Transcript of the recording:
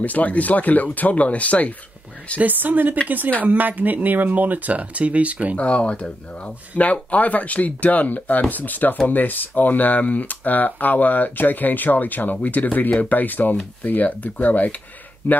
It's like a little toddler in a safe. Where is it? There's something a bit concerning about a magnet near a monitor, TV screen. Oh, I don't know, Al. Now, I've actually done some stuff on this on our JK and Charlie channel. We did a video based on the GrowEgg. Now,